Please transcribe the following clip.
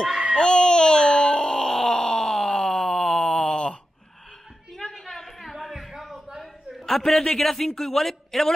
¡Oh! Ah, espérate, que era 5 iguales. Era bola.